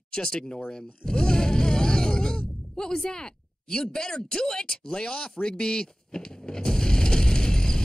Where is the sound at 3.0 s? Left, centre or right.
Left.